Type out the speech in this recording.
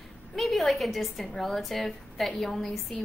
Maybe like a distant relative that you only see